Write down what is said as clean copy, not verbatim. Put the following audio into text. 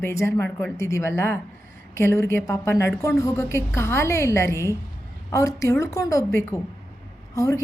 ಬೇಜಾರು ಮಾಡ್ಕೊಳ್ತಿದ್ದೀವಲ್ಲ, ಕೆಲವ್ರಿಗೆ ಪಾಪ ನಡ್ಕೊಂಡು ಹೋಗೋಕ್ಕೆ ಕಾಲೇ ಇಲ್ಲ ರೀ, ಅವ್ರು ತೆಳ್ಕೊಂಡು ಹೋಗಬೇಕು ಅವ್ರಿಗೆ.